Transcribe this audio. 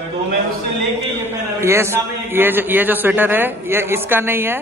तो मैं उससे लेके ये पहना। ये जो स्वेटर है ये इसका नहीं है।